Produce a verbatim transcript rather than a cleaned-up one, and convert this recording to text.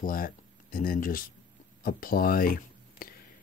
Flat, and then just apply.